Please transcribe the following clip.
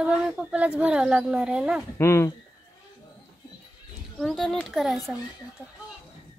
Mummy पप्पालाच भरावं लागणार आहे ना, म्हणून ते नीट करायला सांगितलं होतं.